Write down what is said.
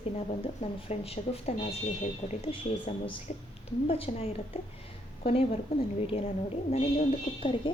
ರೆಸಿಪಿನ ಬಂದು ನನ್ನ ಫ್ರೆಂಡ್ ಶಗುಫ್ತಾ ನಾಜ್ಲಿ ಹೇಳ್ಕೊಟ್ಟಿದ್ದು. She is a Muslim. ತುಂಬ ಚೆನ್ನಾಗಿರುತ್ತೆ. ಕೊನೆವರೆಗೂ ನನ್ನ ವೀಡಿಯೋನ ನೋಡಿ. ನಾನಿಲ್ಲಿ ಒಂದು ಕುಕ್ಕರ್ಗೆ.